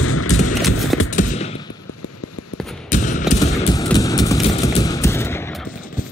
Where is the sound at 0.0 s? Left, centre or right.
Left.